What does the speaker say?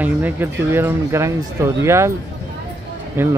Imaginé que él tuviera un gran historial en